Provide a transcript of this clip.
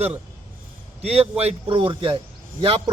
तर ती एक वाईट प्रवृत्ती आहे. या.